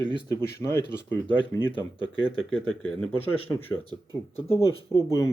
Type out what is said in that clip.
Спеціалісти починають розповідати мені там таке, таке, таке. Не бажаєш навчатися? Тут, та давай спробуємо.